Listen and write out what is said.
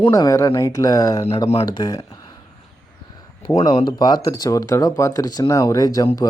பூனை வேறு நைட்டில் நடமாடுது. பூனை வந்து பார்த்துருச்சு, ஒரு தடவை பார்த்துருச்சுன்னா ஒரே ஜம்ப்பு.